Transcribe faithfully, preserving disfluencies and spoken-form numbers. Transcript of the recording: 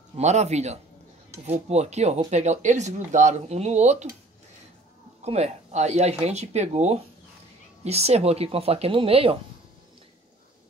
Maravilha. Vou pôr aqui, ó. Vou pegar. Eles grudaram um no outro. Como é? Aí a gente pegou e serrou aqui com a faquinha no meio, ó.